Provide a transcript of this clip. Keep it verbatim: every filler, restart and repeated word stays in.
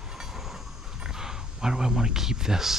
Why do I want to keep this?